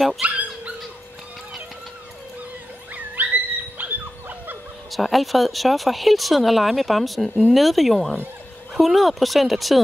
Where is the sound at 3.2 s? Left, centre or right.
Right.